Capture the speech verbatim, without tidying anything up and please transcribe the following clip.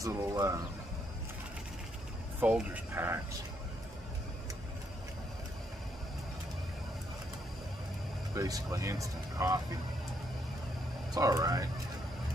Little uh, Folgers packs. Basically instant coffee. It's all right.